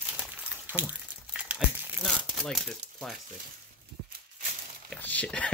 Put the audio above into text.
Come on. I do not like this plastic. Shit.